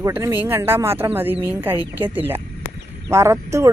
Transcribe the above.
കുട്ടന് മീൻ കണ്ടാൽ മാത്രം മതി, മീൻ കഴിക്കത്തില്ല. വറുത്ത്.